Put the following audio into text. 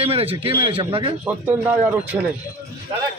কে মেরেছে? কে মেরেছে আপনাকে? সত্যেন রায় আর ওর ছেলে।